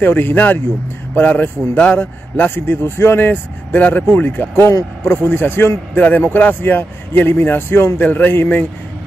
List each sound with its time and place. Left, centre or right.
0.0 s a man's voice: left